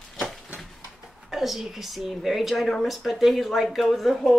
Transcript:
As you can see, very ginormous, but they like go the whole